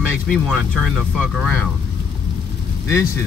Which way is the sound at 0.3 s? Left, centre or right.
Centre.